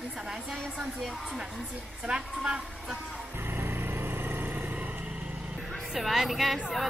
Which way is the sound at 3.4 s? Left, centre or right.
Right.